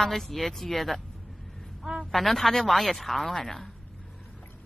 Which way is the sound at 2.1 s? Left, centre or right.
Centre.